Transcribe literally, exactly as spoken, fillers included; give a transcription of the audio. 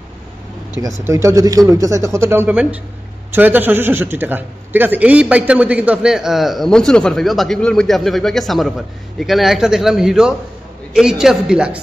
ঠিক আছে। তো এটাও যদি কেউ লইতে চায়, তো কত ডাউন পেমেন্ট? ছয় হাজার ছয়শো ছেষট্টি টাকা, ঠিক আছে। এই বাইকটার মধ্যে কিন্তু আপনি মনসুন অফার পাইবা, বাকিগুলোর মধ্যে আপনি পাইবা কি সামার অফার। এখানে আরেকটা দেখলাম hero H F deluxe.